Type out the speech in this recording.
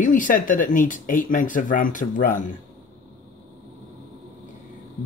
Really said that it needs 8 megs of RAM to run.